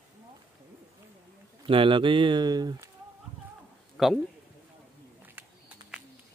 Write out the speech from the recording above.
Này là cái cống.